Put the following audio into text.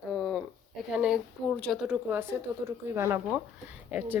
তো এখানে পুর যতটুকু আছে ততটুকুই বানাবো, এর চেয়ে।